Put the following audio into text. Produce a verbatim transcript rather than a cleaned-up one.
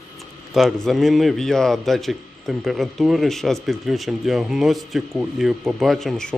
Так, замінив я датчик температури. Зараз підключимо діагностику і побачимо, що.